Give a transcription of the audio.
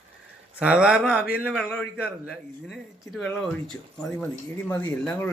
സാധാരണ അവിയലിന് വെള്ളം ഒഴിക്കാറില്ല, ഇതിന് ഇച്ചിരി വെള്ളം ഒഴിച്ചു. മതി മതി, ഇടി മതി, എല്ലാം കൂടെ.